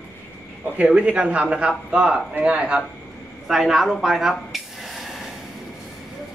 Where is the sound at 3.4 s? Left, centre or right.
Centre.